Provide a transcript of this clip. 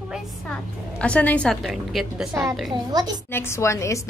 Where's Saturn? Asan na yung Saturn? Get the Saturn. What is Next one is